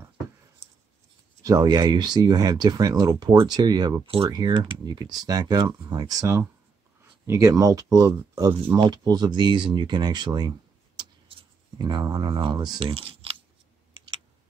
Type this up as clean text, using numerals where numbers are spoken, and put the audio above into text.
So yeah, you see you have different little ports here. You have a port here. You could stack up like so. You get multiples of these, and you can actually, you know, I don't know, let's see.